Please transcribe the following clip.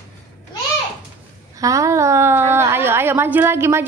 Halo, ayo, ayo maju lagi, maju.